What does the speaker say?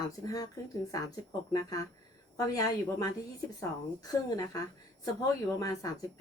35 ครึ่งถึง 36 นะคะ ความยาวอยู่ประมาณที่ 22 ครึ่งนะคะ สะโพกอยู่ประมาณ